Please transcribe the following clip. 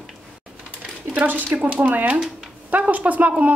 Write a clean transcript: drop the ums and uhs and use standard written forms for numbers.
І трошечки куркуми. Також по смаку.